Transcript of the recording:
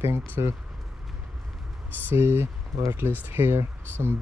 To see, or at least hear, some